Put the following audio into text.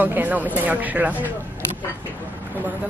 OK，那我们现在要吃了。我们刚。